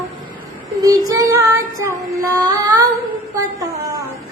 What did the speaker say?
विजयाच्या लावून पताका.